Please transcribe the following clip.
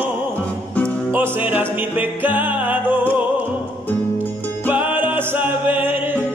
O serás mi pecado para saber.